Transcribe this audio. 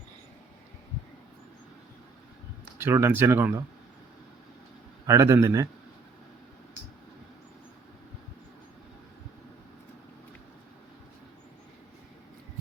చూడండి ఎంత చిన్నగా ఉందో. అడదందిని.